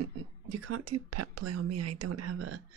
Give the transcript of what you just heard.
You can't do pet play on me. I don't have a.